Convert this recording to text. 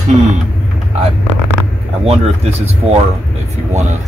I wonder if this is for if you want to